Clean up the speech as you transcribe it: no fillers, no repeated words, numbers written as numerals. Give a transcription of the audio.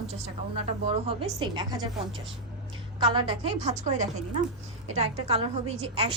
50 টাকা। ওনাটা বড় হবে, সেম 1050। কালার দেখাই, ভাঁজ করে দেখাইনি না। এটা একটা কালার হবে এই যে অ্যাশ।